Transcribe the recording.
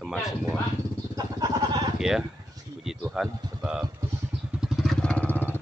Teman semua. Okey ya, puji Tuhan sebab.